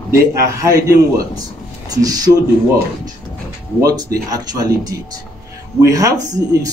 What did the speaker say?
They are hiding what? To show the world what they actually did. We have